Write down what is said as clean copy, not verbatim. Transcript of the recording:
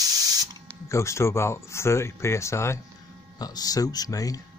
It goes to about 30 psi. That suits me.